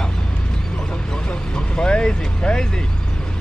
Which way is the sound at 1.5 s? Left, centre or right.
Left.